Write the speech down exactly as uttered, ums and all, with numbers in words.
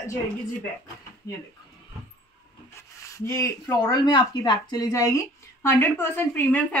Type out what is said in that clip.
जाएगी जी बैक, ये देखो ये फ्लोरल में आपकी बैक चली जाएगी। Hundred percent premium.